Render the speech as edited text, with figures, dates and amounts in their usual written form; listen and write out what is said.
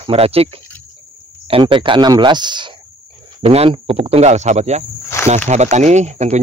Meracik NPK 16 dengan pupuk tunggal sahabat ya. Nah sahabat tani, tentunya.